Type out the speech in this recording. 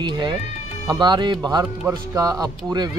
है। हमारे भारतवर्ष का अब पूरे।